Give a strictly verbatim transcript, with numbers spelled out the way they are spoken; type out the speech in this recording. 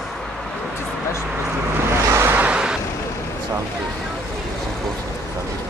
Sound is it's important.